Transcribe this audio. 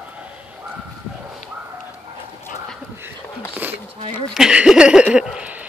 I'm just getting tired.